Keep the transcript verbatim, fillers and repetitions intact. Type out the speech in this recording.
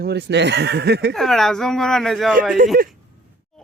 Morris না। এবার zoom করবা না যাও ভাই।